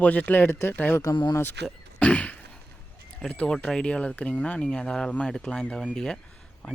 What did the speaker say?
பட்ஜெட்டில் எடுத்து driver come ஓனர்ஸ்க்கு எடுத்து ஓட்டுற ஐடியாவில் இருக்கிறீங்கன்னா நீங்கள் தாராளமாக எடுக்கலாம் இந்த வண்டியை.